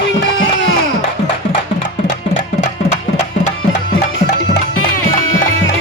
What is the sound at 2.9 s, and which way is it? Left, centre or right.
Music, left.